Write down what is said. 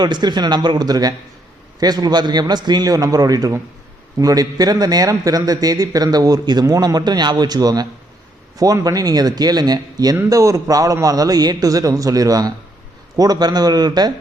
டிஸ்கிரிப்ஷனில் நம்பர் கொடுத்துருக்கேன். ஃபேஸ்புக்கில் பார்த்துருக்கீங்க அப்படின்னா ஸ்க்ரீன்லேயே ஒரு நம்பர் ஓடிட்டு இருக்கும். உங்களுடைய பிறந்த நேரம், பிறந்த தேதி, பிறந்த ஊர், இது மூணை மட்டும் ஞாபகம் வச்சுக்கோங்க. ஃபோன் பண்ணி நீங்கள் அதை கேளுங்க. எந்த ஒரு ப்ராப்ளமாக இருந்தாலும் A to Z வந்து சொல்லிடுவாங்க. கூட பிறந்தவர்கள்ட்ட.